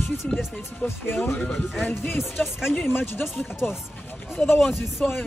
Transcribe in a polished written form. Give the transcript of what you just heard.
Shooting Destiny Etiko film, and this, just can you imagine? Just look at us. These other ones you saw.